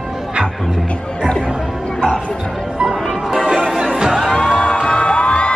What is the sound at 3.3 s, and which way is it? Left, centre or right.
Music, centre.